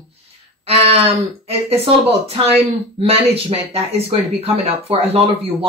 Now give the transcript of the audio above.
It's all about time management that is going to be coming up for a lot of you.